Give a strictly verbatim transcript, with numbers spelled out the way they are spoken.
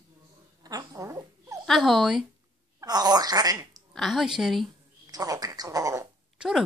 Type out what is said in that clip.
Ahoj. Ahoj, Sherry. Čo